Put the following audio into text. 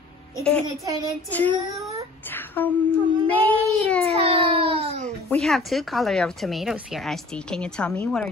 It's gonna turn into tomatoes. We have two colors of tomatoes here, Esty. Can you tell me what are